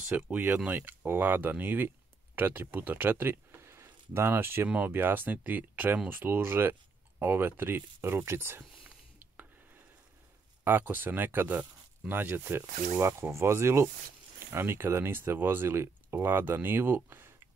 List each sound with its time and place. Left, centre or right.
0.0 s speech: right
10.6 s speech: right
13.0 s speech: right